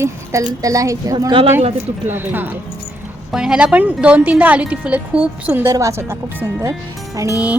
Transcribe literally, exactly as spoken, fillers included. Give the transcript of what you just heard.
त्याला त्याला हे केलं म्हणून ते- धक्का लागला, ते तुटला. हां. पण ह्याला पण दोन तीनदा आली होती फुलं, खूप सुंदर वास होता, खूप सुंदर. आणि.